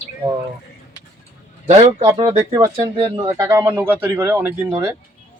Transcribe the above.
ও। যাই হোক, আপনারা দেখতে পাচ্ছেন যে কাকা আমার নৌকা তৈরি করে অনেকদিন ধরে।